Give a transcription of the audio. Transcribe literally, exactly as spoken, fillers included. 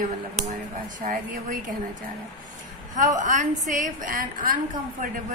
मतलब हमारे पास, शायद ये वही कहना चाह रहा है। How unsafe and uncomfortable.